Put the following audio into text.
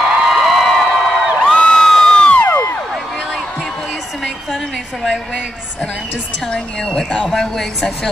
People used to make fun of me for my wigs, and I'm just telling you, without my wigs, I feel